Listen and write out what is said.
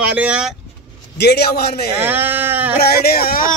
वाले हैं गेड़िया मारने। फ्राइडे।